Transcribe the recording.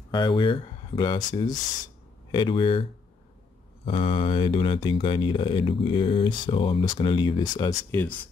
Eyewear, glasses, headwear. I do not think I need a headwear, so I'm just gonna leave this as is.